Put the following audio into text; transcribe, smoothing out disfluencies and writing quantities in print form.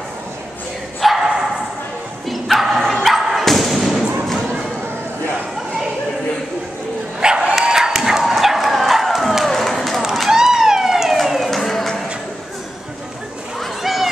Yeah.